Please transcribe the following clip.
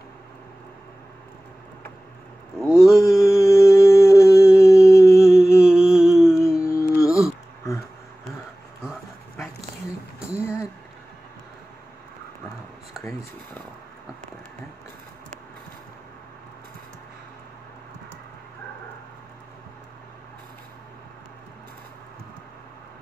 Back here again. That was crazy though. What the heck?